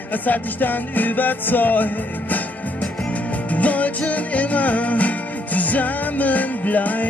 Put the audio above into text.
Was hat dich dann überzeugt? Wir wollten immer zusammenbleiben.